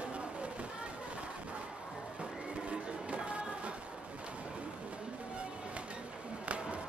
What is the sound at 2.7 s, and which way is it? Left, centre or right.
Music, right.